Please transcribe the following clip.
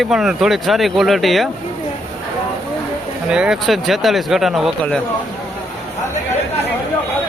પણ થોડીક સારી ક્વોલિટી છે અને 146 ઘટાનો વકલ છે.